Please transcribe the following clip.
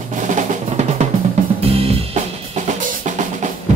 (no speech)